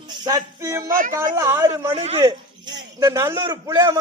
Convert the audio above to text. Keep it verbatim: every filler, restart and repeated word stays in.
சத்தியமா காலைல ஆறு மணிக்கு இந்த நல்லூர் புளிய.